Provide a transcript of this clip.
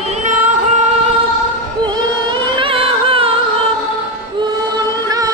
পূর্ণ।